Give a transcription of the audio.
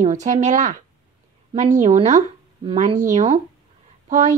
หิวใช่ไหมล่ะ มันหิวเนาะ มันหิว พอ